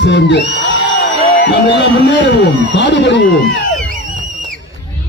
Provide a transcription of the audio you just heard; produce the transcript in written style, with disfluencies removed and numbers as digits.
சேர்ந்து நாம் எல்லாம் முன்னேறுவோம், பாடுபடுவோம்.